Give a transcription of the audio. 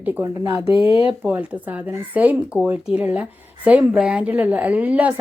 കൊണ്ടുവരുന്ന അതേപോലത്തെ സാധനം, സെയിം ക്വാളിറ്റിയിലുള്ള സെയിം ബ്രാൻഡിലുള്ള എല്ലാ.